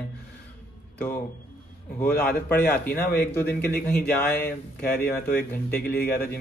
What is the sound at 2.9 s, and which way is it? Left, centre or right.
Speech, centre.